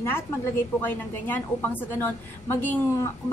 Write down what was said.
At maglagay po kayo ng ganyan upang sa ganon maging,